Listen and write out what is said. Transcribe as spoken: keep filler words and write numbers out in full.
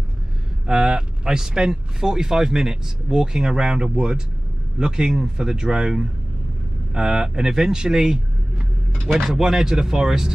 Uh, I spent forty-five minutes walking around a wood looking for the drone, uh, and eventually went to one edge of the forest.